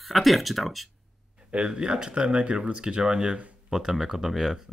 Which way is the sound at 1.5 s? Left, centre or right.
Right.